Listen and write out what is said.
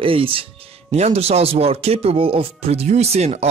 8. Neanderthals were capable of producing